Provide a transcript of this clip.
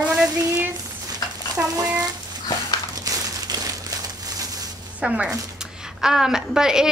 One of these somewhere. But it